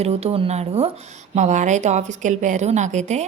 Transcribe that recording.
తిరుగుతూ ఉన్నాడు. మా వారైతే ఆఫీస్కి వెళ్ళిపోయారు. నాకైతే.